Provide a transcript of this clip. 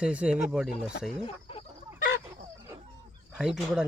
Size heavy బాడీలు వస్తాయి. హైట్లు కూడా.